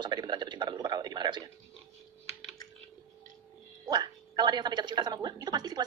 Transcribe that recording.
Sampai dia beneran jatuh cinta ke lu, lu bakal kayak gimana reaksinya? Wah, kalau ada yang sampai jatuh cinta sama gue, itu pasti situasi.